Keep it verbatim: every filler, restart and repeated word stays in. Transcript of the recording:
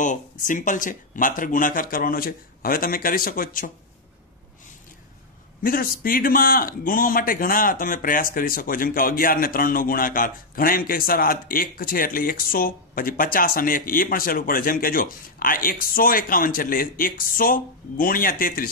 Simple છે, માત્ર ગુણાકાર કરવાનો છે. હવે તમે કરી શકો જ છો મિત્રો. સ્પીડમાં ગુણવા માટે ઘણા તમે પ્રયાસ કરી શકો, જેમ કે અગિયાર ને ત્રણનો ગુણાકાર. ઘણા એમ કે સર, આ એક છે એટલે એકસો, પછી પચાસ અને એક, એ પણ સહેલું પડે. જેમ કે જો આ એકસો એકાવન છે એટલે એકસો ગુણ્યા તેત્રીસ.